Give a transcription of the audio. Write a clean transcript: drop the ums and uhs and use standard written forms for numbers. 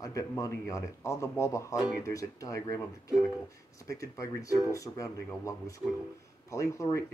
I'd bet money on it. On the wall behind me, there's a diagram of the chemical. It's depicted by green circles surrounding along with a squiggle. Polychlorate